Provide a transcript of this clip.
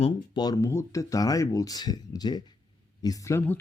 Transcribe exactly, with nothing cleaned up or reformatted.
এবং পর মুহূর্তে তারাই বলছে যে ইসলাম হচ্ছে।